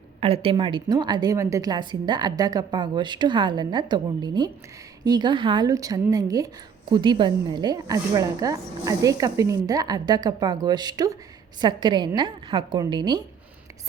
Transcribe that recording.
ಅಳತೆ ಮಾಡಿದ್ನು, ಅದೇ ಒಂದು ಗ್ಲಾಸಿಂದ ಅರ್ಧ ಕಪ್ ಆಗುವಷ್ಟು ಹಾಲನ್ನು ತೊಗೊಂಡಿನಿ. ಈಗ ಹಾಲು ಚೆನ್ನಾಗಿ ಕುದಿ ಬಂದಮೇಲೆ ಅದ್ರೊಳಗೆ ಅದೇ ಕಪ್ಪಿನಿಂದ ಅರ್ಧ ಕಪ್ ಆಗುವಷ್ಟು ಸಕ್ಕರೆಯನ್ನು ಹಾಕ್ಕೊಂಡಿನಿ.